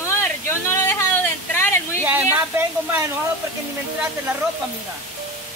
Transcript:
Yo no lo he dejado de entrar, el muy Y además vengo más enojado porque ni me entraste la ropa, mira.